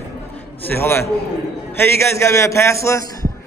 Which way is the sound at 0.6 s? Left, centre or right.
Left.